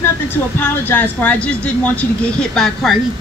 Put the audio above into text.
Nothing to apologize for. I just didn't want you to get hit by a car. He